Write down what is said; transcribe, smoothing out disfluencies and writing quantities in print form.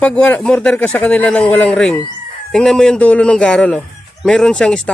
Pag murder ka sa kanila ng walang ring, tingnan mo yung dulo ng garol, oh. Meron siyang